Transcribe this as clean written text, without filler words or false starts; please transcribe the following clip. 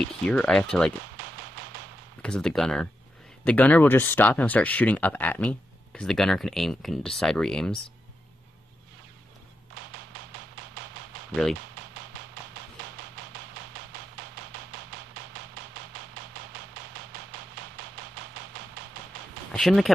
Here, I have to, like, because of the gunner. The gunner will just stop and start shooting up at me, because the gunner can decide where he aims. Really? I shouldn't have kept